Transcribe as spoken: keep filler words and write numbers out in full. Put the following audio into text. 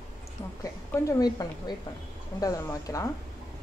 Okay, கொஞ்சம் wait பண்ணு, wait பண்ணு. ரெண்டாவது நம்ம வைக்கலாம்.